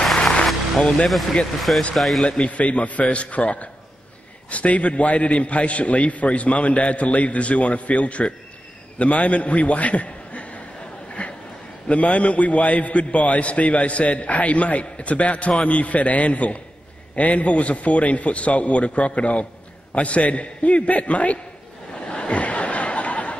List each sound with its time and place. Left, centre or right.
0.0 s music: centre
0.7 s speech: left
2.0 s speech: centre
2.2 s speech: left
2.5 s a man's voice: left
11.2 s a sound: left
11.9 s a man's voice: left
22.0 s a sound: left